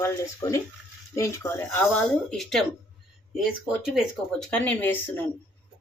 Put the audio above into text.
ఆవాలు వేసుకొని వేయించుకోవాలి. ఆవాలు ఇష్టం, వేసుకోవచ్చు వేసుకోవచ్చు, కానీ నేను వేస్తున్నాను.